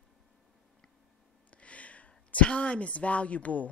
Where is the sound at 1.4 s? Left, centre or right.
Left.